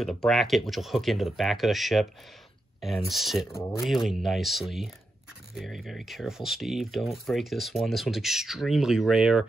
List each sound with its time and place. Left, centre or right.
0.0 s speech: centre